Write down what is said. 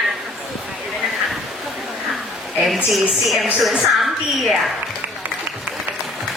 ด้วยนะคะ MG CM03 เกียร์